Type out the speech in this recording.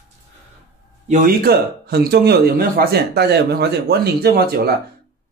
有一个很重要，有没有发现？大家有没有发现？我拧这么久了。